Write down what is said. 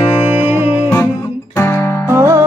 (no speech)